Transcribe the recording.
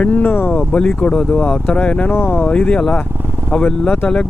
ಹೆಣ್ಣು ಬಲಿ ಕೊಡೋದು, ಆ ಥರ ಏನೇನೋ ಇದೆಯಲ್ಲ, ಅವೆಲ್ಲ ತಲೆಗೆ.